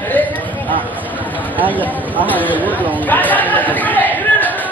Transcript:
ஆஹா, ஊருக்குள்ள.